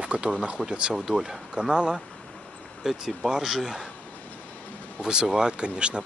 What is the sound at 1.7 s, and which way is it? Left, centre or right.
Speech, right.